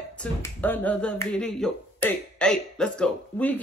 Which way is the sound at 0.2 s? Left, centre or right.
Centre.